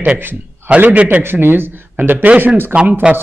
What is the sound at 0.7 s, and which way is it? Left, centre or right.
Speech, right.